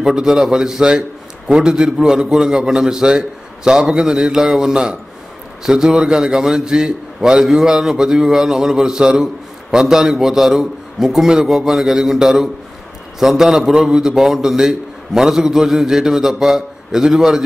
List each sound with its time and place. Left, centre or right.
0.0 s a man's voice: centre